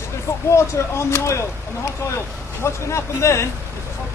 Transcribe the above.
Going to put water on the oil, on the hot oil. And what's going to happen then is